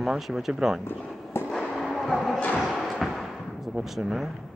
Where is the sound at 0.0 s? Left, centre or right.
Centre.